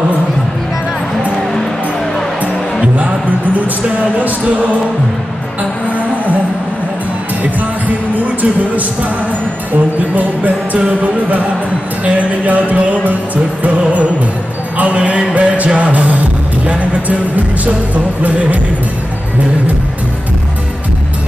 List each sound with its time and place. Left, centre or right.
2.8 s speech: right
5.6 s music: right
8.1 s music: right